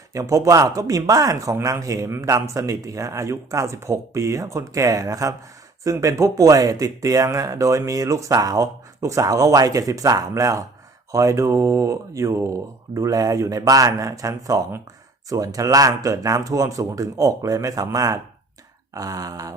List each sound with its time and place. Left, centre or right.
0.1 s speech: right